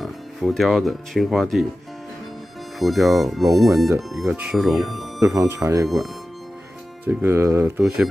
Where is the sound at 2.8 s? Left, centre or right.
Centre.